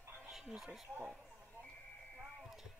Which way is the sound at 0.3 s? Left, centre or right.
Centre.